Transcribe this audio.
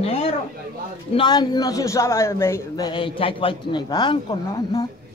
Dinero. No, no se usaba echar cuarto en el banco, no, no.